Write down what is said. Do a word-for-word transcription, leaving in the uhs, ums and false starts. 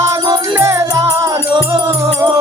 బాగుండేదాను.